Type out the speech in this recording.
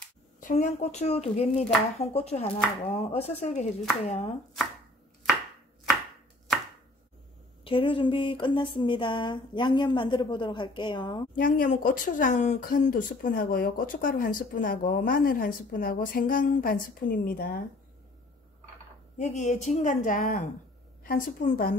청양고추 2개입니다. 홍고추 하나하고 어서썰게 해주세요. 재료 준비 끝났습니다. 양념 만들어 보도록 할게요. 양념은 고추장 큰 2스푼 하고요. 고춧가루 1스푼하고 마늘 1스푼하고 생강 반 스푼입니다. 여기에 진간장 1스푼 반.